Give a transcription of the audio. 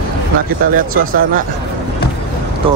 Nah, kita lihat suasana. Tuh.